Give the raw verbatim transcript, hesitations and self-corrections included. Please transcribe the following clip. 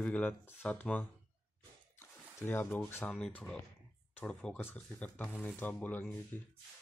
भी गलत। सातवां, चलिए आप लोगों के सामने ही थोड़ा थोड़ा फोकस करके करता हूँ, नहीं तो आप बोलेंगे कि।